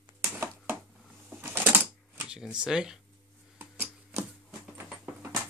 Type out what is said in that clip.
As you can see.